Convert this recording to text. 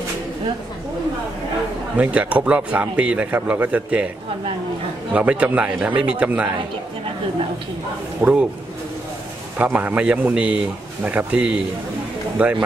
เนื่องจากครบรอบ 3 ปีนะครับ เราก็จะแจก เราไม่จำหน่ายนะ ไม่มีจำหน่าย รูป พระมหามายมุนีนะครับที่ ได้มา